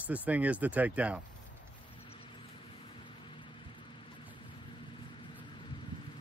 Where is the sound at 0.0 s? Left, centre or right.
Centre.